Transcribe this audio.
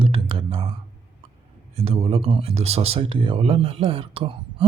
வந்துட்டுங்கன்னா இந்த உலகம், இந்த சொசைட்டி எவ்வளோ நல்லா இருக்கும்.